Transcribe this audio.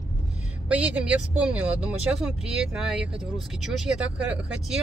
Поедем, я вспомнила, думаю, сейчас он приедет, надо ехать в Русский. Чего ж я так хотела?